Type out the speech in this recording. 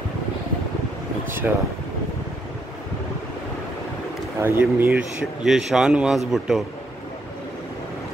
अच्छा, ये मीर, ये शाहनवाज भुट्टो।